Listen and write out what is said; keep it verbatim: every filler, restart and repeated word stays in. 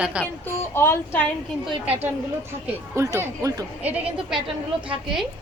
কিন্তু all time কিন্তু এই প্যাটার্নগুলো থাকে। হ্যাঁ, উল্টো উল্টো। এটা কিন্তু প্যাটার্নগুলো থাকেই।